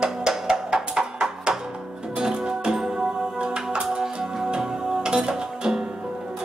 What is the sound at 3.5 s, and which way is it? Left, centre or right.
Music, right.